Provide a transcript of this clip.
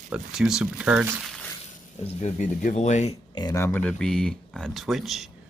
But the two supercards is going to be the giveaway, and I'm going to be on Twitch.